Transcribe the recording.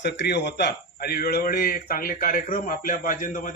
सक्रिय होतात आणि वेळोवेळी एक चांगले कार्यक्रम आपल्या बाजिंदमध्ये.